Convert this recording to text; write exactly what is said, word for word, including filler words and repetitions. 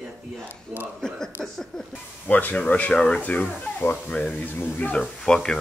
Watching Rush Hour two. Fuck, man, these movies are fucking